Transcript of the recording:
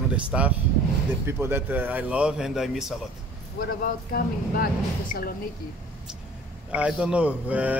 The staff, the people that I love and I miss a lot. What about coming back to Thessaloniki? I don't know.